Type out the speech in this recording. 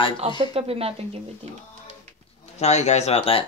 I'll pick up your map and give it to you. Sorry guys about that.